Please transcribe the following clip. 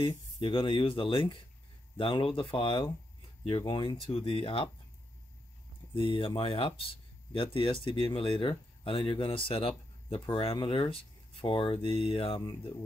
You're going to use the link, download the file. You're going to the app, the My Apps, get the STB emulator, and then you're going to set up the parameters for the